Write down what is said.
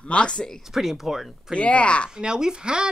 Moxie. It's pretty important. Pretty important. Now, we've had